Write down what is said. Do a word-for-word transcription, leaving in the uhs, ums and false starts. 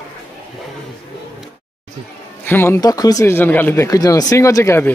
ମନ ତ ଖୁସି ହେଇଛନ୍, ଖାଲି ଦେଖୁଛନ୍। ସିଂ ଅଛି କାଁ?